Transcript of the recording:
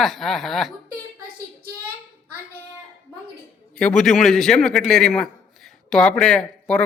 હા હા. બુટ્ટી, પછી ચેન અને બંગડી. એવું બધું મળી જશે એમ ને કટલેરીમાં? તો આપણે.